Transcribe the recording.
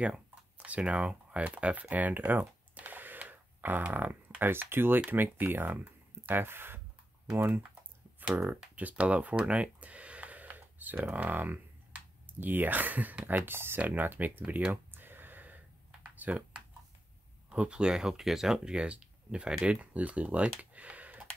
Go. So now I have F and O. I was too late to make the F one for just spell out Fortnite. So yeah, I just decided not to make the video. So hopefully I helped you guys out. If I did, please leave a like.